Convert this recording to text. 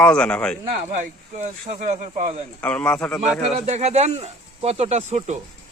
পাওয়া যায় না ভাই। না ভাই, সচরাচর পাওয়া যায় না। আমার মাথাটা দেখা দেন কতটা ছোট।